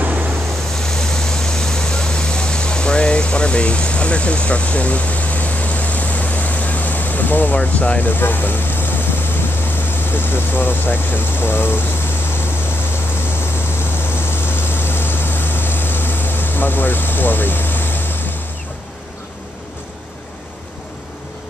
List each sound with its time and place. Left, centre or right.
0.8 s vehicle: centre; by 7.5 s left
7.5 s speech: left
8.0 s speech: left
10.1 s speech: left
14.1 s vehicle: left